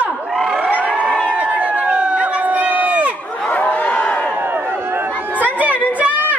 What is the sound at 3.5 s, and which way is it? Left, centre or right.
Crowd, left.